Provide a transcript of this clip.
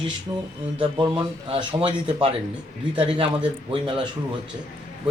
জিষ্ণু দেববর্মন সময় দিতে পারেননি। 2 তারিখে আমাদের বইমেলা শুরু হচ্ছে।